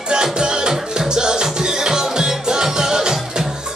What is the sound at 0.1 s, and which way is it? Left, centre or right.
Music, centre.